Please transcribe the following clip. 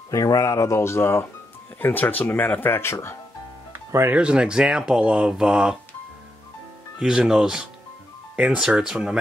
When you run out of those inserts from the manufacturer. Right, here's an example of using those inserts from the